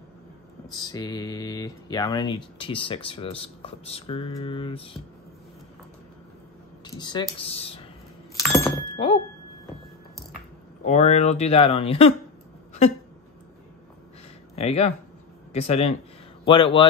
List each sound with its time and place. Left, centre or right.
0.7 s speech: centre
6.8 s speech: centre
8.4 s thunk: centre
10.9 s speech: left
14.5 s speech: left